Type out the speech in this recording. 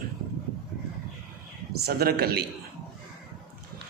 சதுரக்கள்ளி.